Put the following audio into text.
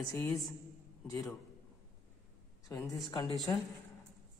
IC is 0. So in this condition,